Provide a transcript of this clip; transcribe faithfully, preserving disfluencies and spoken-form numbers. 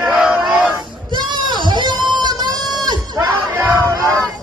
تحيا مصر.